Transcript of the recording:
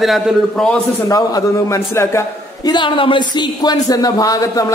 അതിനകത്തൊരു പ്രോസസ് ഉണ്ടാവും, അതൊന്ന് മനസ്സിലാക്കുക. ഇതാണ് നമ്മൾ സീക്വൻസ് എന്ന ഭാഗത്ത് നമ്മൾ.